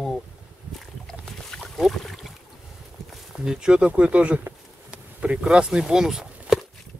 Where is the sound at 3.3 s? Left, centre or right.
Centre.